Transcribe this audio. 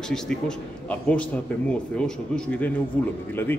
Στίχος, «Απόστα απ' εμού ο Θεός οδούς ουδέν εγώ βούλομαι». Δηλαδή,